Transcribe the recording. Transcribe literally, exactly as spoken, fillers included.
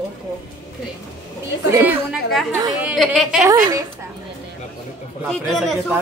Dice una caja de leche fresa. Sí, tiene.